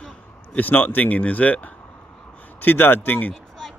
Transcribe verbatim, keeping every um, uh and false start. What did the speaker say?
It's not dingin, is it? Tidak dingin.